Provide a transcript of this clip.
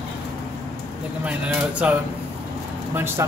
Look at mine. I know it's munch.